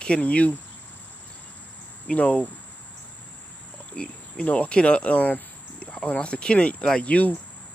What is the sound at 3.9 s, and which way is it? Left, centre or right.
Speech, centre.